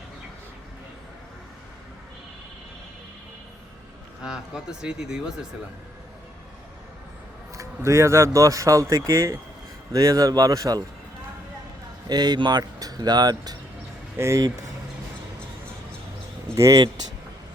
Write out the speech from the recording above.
হ্যাঁ, কত স্মৃতি, 2 বছর ছিলাম। 2010 সাল থেকে 2012 সাল এই মাঠ ঘাট, এই গেট।